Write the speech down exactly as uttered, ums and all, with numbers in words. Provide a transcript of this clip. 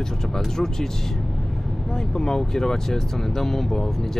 Jutro trzeba zrzucić. No i pomału kierować się w stronę domu, bo w niedzielę.